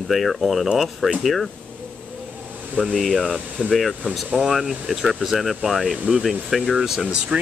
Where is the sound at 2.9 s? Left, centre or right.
Centre.